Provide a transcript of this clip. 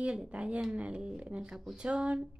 El detalle en el capuchón.